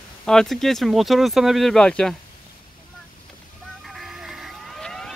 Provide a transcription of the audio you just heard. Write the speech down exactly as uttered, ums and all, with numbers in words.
Artık geçme, motor ıslanabilir belki.